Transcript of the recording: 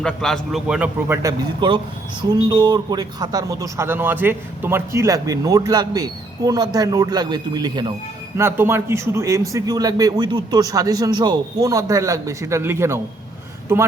তোমরা ক্লাসগুলো করে নাও, প্রোফাইলটা ভিজিট করো, সুন্দর করে খাতার মতো সাজানো আছে। তোমার কি লাগবে? নোট লাগবে, কোন অধ্যায় নোট লাগবে তুমি লিখে নাও। না তোমার কি শুধু এমসিকিউ লাগবে উইথ উত্তর সাজেশন সহ, কোন অধ্যায় লাগবে সেটা লিখে নাও। তোমার।